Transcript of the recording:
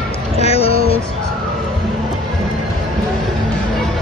Hello.